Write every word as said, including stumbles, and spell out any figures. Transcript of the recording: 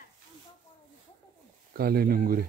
काले नुङ्गुरे।